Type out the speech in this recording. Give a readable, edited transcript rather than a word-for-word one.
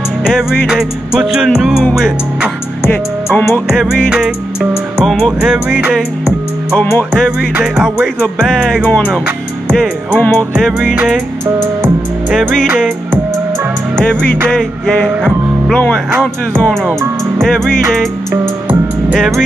Every day, put your new whip, yeah, almost every day, almost every day, almost every day. I raise a bag on them, yeah, almost every day, every day, every day, yeah. I'm blowing ounces on them every day, every.